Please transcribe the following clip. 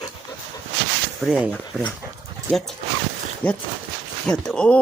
Buraya yat, buraya. Yat. Yat. Yat. Oo.